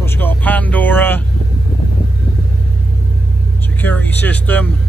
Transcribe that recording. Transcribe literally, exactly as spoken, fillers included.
Also got a Pandora security system.